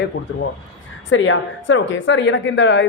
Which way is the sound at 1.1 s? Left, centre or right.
Left.